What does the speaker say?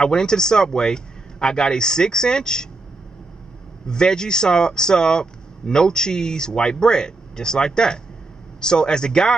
I went into the Subway. I got a 6-inch veggie sub, no cheese, white bread, just like that. So as the guy